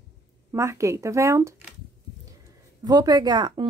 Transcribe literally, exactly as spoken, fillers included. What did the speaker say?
Marquei, tá vendo? Vou pegar um